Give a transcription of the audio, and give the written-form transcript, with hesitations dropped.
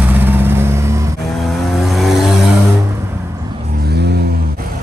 (no speech)